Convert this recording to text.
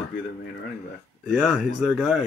Be their main running back. Yeah, he's their guy.